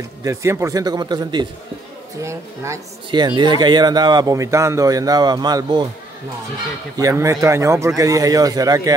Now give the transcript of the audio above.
Del 100%, ¿cómo te sentís? 100, nice. 100, dice que ayer andaba vomitando y andaba mal vos. No. Y él me extrañó porque dije yo, ¿será que